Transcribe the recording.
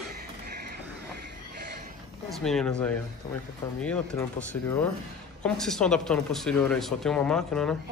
As meninas aí, ó. Também com a Camila, treinando posterior. Como que vocês estão adaptando o posterior aí? Só tem uma máquina, né?